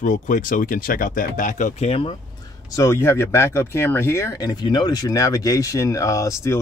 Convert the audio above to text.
Real quick so we can check out that backup camera. So you have your backup camera here, and if you notice, your navigation still